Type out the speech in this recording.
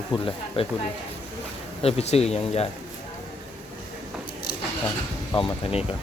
พุ่นเลย ไปพุ่นเลย ไปซื้อหยังยาย เอามาทางนี้ก่อน